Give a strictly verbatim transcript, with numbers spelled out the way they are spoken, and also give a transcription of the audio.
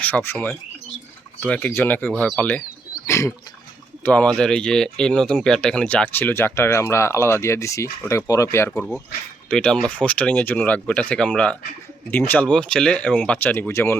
সব সময়। তো এক একজন এক একভাবে পালে। তো আমাদের এই যে এই নতুন পেয়ারটা এখানে জাক ছিল, জাকটাকে আমরা আলাদা দিয়ে দিছি, ওটাকে পরে পেয়ার করব। তো এটা আমরা ফোস্টারিংয়ের জন্য রাখবো, এটা থেকে আমরা ডিম চালবো চেলে এবং বাচ্চা নিব। যেমন।